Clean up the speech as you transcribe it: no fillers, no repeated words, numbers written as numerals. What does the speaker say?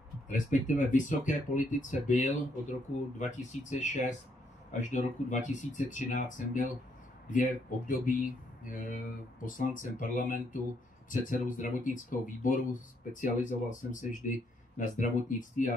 Respektive vysoké politice byl od roku 2006 až do roku 2013 jsem byl dvě období poslancem parlamentu, předsedou zdravotnického výboru, specializoval jsem se vždy na zdravotnictví a